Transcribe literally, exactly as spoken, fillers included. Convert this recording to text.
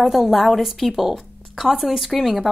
Are the loudest people, constantly screaming about.